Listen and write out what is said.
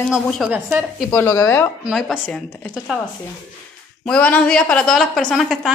Tengo mucho que hacer y por lo que veo no hay paciente. Esto está vacío. Muy buenos días para todas las personas que están.